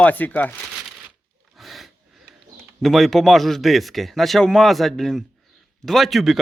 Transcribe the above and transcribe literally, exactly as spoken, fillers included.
Пасіка. Думаю, помажу ж диски. Почав мазати, блін. Два тюбика.